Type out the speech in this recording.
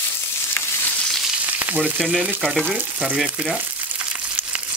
വെളിച്ചെണ്ണയിൽ കടുക്, കറിവേപ്പില.